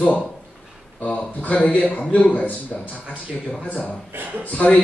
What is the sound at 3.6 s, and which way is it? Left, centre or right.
Speech, left.